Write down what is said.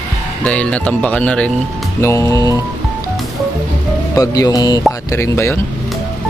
Dahil natambakan na rin nung pag yung Catherine ba yon?